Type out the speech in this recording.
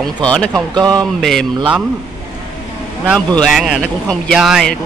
Phở nó không có mềm lắm, nó vừa ăn à, nó cũng không dai.